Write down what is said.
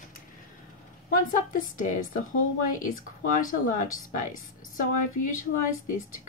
Once up the stairs, the hallway is quite a large space, so I've utilised this to